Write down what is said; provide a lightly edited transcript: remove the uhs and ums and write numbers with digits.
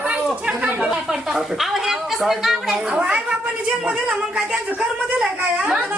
बाईची छेड काढली काय पडतं? अहो, हे कसलं कावड आहे? अहो, आई बापाने जन्म दिला, मग काय त्यांचं कर्म दिलाय काय हा?